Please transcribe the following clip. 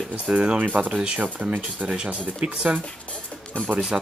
Este de 2048 pe 1536 de pixel, temporizat.